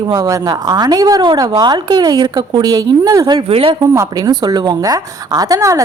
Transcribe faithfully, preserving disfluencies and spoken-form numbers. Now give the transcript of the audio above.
அனைவரோட வாழ்க்கையில இருக்கக்கூடிய இன்னல்கள் விலகும் அப்படின்னு சொல்லுவாங்க. அதனால.